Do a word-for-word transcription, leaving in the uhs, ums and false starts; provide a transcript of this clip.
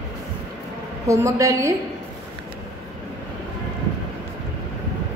Homework डालिए।